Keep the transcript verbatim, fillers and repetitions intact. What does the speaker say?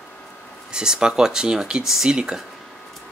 Esses pacotinhos aqui de sílica.